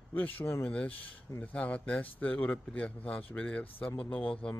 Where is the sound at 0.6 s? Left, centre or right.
Centre.